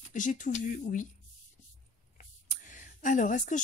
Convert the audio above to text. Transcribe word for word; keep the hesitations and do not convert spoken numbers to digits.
J'ai tout vu, oui. Alors, est-ce que je